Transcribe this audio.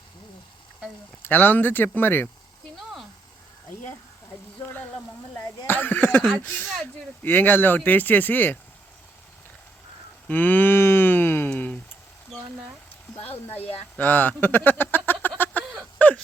అదిగో. ఎలా ఉంది చెప్పు మరి. తిను. అయ్యా, అది చూడాల మమ్మల్ని అదే. అది తిను, అది చూడు. ఏం కాదులే, ఒక టేస్ట్ చేసి. మ్మ్. బాగుందా? బాగుందయ్యా. ఆ.